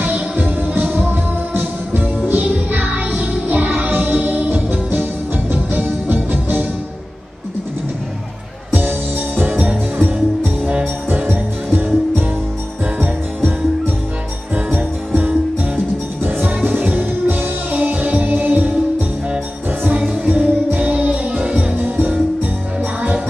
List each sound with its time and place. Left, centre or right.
0.0 s music: right
2.4 s music: right
5.5 s music: right
9.5 s music: right
9.9 s music: right
14.5 s music: right
20.2 s music: right
21.7 s music: right